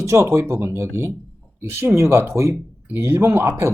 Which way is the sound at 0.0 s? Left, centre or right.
Right.